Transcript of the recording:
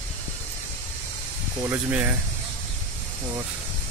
College में है और।